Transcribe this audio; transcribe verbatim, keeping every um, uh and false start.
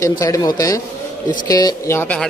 इन side में होते हैं। इसके यहाँ पे।